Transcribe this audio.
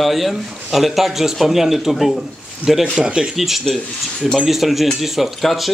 Ale także wspomniany tu był dyrektor techniczny, magister inżynier Zdzisław Tkaczyk.